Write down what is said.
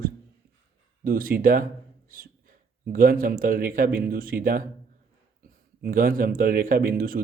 સીધા ઘન સમતલ રેખા બિંદુ સીધા ઘન સમતલ રેખા બિંદુ.